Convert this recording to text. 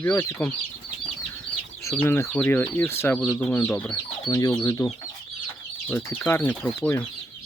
Антибіотиком, щоб вони не хворіли, і все буде, думаю, добре. В понеділок зайду в лікарню, пропою.